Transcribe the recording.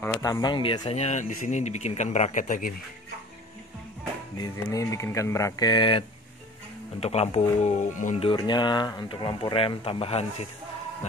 Kalau tambang biasanya di sini dibikinkan bracket lagi nih. Di sini bikinkan bracket untuk lampu mundurnya, untuk lampu rem tambahan sih. Nah,